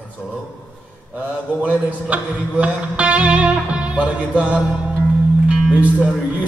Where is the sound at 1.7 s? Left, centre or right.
Right.